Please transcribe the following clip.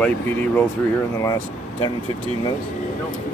LAPD roll through here in the last 10, 15 minutes? No.